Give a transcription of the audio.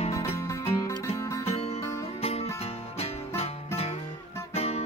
(no speech)